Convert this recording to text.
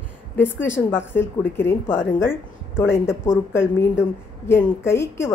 Description பாக்ஸில் கொடுக்கிறேன், பாருங்கள். தொலைந்த பொருட்கள் மீண்டும் என் கைக்கு.